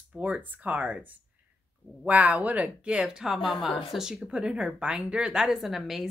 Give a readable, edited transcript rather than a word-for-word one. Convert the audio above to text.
Sports cards. Wow, what a gift, huh, Mama? So she could put in her binder. That is an amazing.